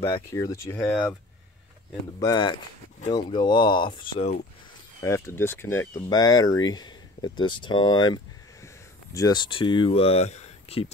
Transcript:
Back here that you have in the back don't go off, so I have to disconnect the battery at this time just to keep